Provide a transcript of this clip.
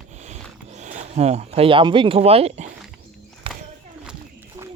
พยายามวิ่งเข้าไว้